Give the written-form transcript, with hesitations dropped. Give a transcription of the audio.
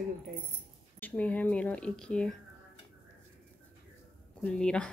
इसमें है मेरा एक ये खुल नहीं रहा।